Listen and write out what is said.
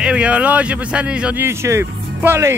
Here we go, Elijah Percentage on YouTube. Butley.